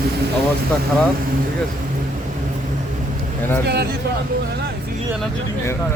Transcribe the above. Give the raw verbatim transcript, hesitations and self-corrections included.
অবস্থা খারাপ, ঠিক আছে। এনার্জি। थोड़ा लो है ना, इसीलिए एनर्जी।